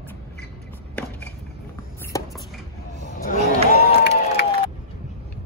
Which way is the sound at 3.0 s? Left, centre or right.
Left.